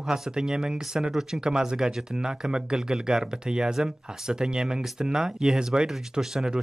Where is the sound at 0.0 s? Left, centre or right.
Centre.